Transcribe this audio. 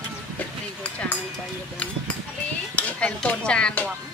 នេះយកចាននឹង3បងហើយកូនចាន។